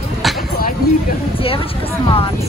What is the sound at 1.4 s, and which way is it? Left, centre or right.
Speech, centre.